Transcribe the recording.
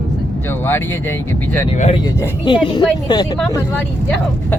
જો વાડીએ જાય કે બીજાની વાડીએ જાય? બીજાની કોઈ નહીં, સીધી મામાની વાડી જ જાઉં.